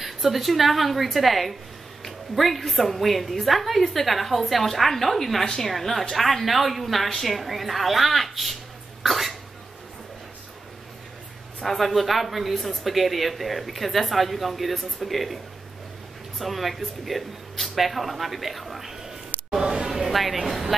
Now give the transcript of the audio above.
So that you're not hungry today, bring you some Wendy's. I know you still got a whole sandwich. I know you're not sharing lunch. I know you're not sharing a lunch. So I was like, look, I'll bring you some spaghetti up there because that's all you're gonna get is some spaghetti. So I'm gonna make this spaghetti. Back, hold on, I'll be back, hold on. Lighting.